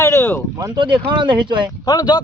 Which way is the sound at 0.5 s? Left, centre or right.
Right.